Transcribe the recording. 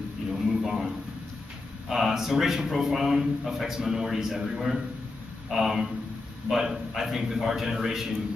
Move on. So racial profiling affects minorities everywhere. But I think with our generation,